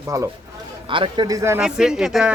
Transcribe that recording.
ভালো। আরেকটা ডিজাইন আছে, এটা।